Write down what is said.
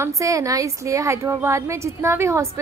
से है ना, इसलिए हैदराबाद में जितना भी हॉस्पिटल।